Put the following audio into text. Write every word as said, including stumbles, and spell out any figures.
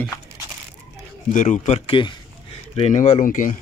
उधर ऊपर के रहने वालों के।